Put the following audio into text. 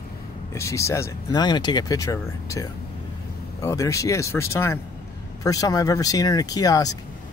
If she says it. And then I'm going to take a picture of her too. Oh, there she is. First time. First time I've ever seen her in a kiosk.